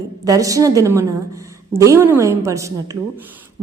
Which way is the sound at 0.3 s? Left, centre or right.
Centre.